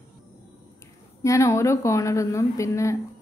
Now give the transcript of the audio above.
ഞാൻ ഓരോ കോർണറിൽ നിന്നും പിന്നെ